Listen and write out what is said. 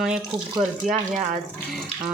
खूप गर्दी आहे आज.